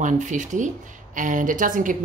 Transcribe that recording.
150, and it doesn't give